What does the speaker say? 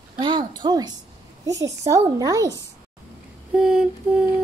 Wow, Thomas, this is so nice.